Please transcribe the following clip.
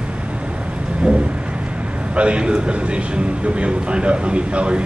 By the end of the presentation, you'll be able to find out how many calories